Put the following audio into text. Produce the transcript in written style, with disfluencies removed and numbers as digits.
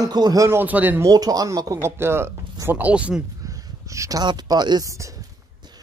Hören wir uns mal den Motor an. Mal gucken, ob der von außen startbar ist.